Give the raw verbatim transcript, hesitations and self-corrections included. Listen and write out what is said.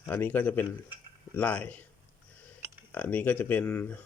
อันนี้ก็จะเป็น ไลน์ อันนี้ก็จะเป็น